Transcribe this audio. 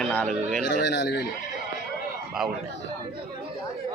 4,000. 24,000. బాగుంటుంది.